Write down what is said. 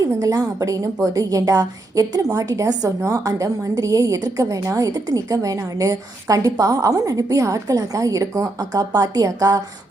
இவங்கெல்லாம் அப்படின்னு போது, ஏண்டா எத்தனை வாட்டிடா சொன்னோம் அந்த மந்திரியை எதிர்க்க வேணாம், எதிர்த்து நிற்க வேணான்னு. கண்டிப்பா அவன் அனுப்பிய ஆட்களாக தான் இருக்கும். அக்கா பாத்தி அக்கா,